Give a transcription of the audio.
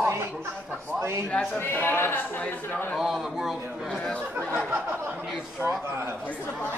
That's a Bob's glazed donut. Oh, the world's best. Just for you. Who needs chocolate?